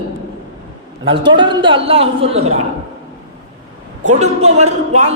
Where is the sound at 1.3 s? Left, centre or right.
Centre.